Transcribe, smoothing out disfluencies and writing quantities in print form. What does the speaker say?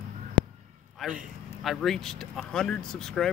I reached 100 subscribers.